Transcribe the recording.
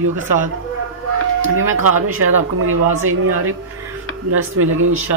के साथ। अभी मैं खा रही हूँ, शायद आपको मेरी आवाज़ ही नहीं आ रही। नेक्स्ट मिलेगी इंशाअल्लाह।